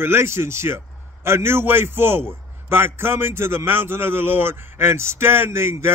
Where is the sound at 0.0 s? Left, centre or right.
Right.